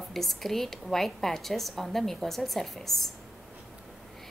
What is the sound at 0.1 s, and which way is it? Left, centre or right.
A woman's voice, centre.